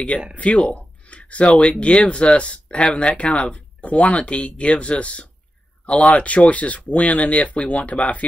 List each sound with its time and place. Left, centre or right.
0.4 s speech: left